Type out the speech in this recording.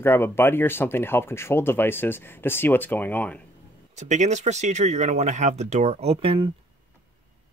Grab a buddy or something to help control devices to see what's going on. To begin this procedure, you're going to want to have the door open.